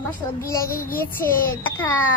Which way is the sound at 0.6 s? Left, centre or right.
Left.